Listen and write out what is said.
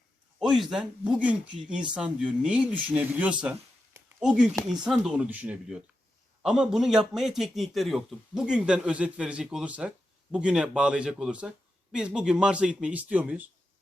O yüzden bugünkü insan diyor neyi düşünebiliyorsa o günkü insan da onu düşünebiliyordu. Ama bunu yapmaya teknikleri yoktu. Bugünden özet verecek olursak, bugüne bağlayacak olursak biz bugün Mars'a gitmeyi istiyor muyuz?